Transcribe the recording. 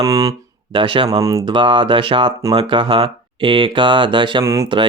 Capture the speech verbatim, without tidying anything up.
दशमं द्वादशात्मकः। एकादशं।